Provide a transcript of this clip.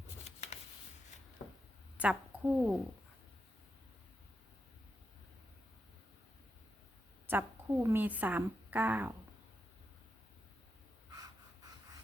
จับคู่ จับคู่มี39